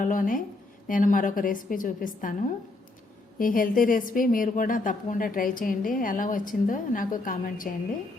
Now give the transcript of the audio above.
నేను మరొక రెసిపీ చూపిస్తాను. ఈ హెల్తీ రెసిపీ మీరు కూడా తప్పకుండా ట్రై చేయండి. ఎలా వచ్చిందో నాకు కామెంట్ చేయండి.